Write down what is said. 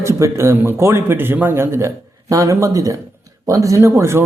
கோழி பெட்டி சும்மா இங்கே வந்துட்டேன். நானும் வந்துட்டேன். வந்து சின்ன பொண்ணு.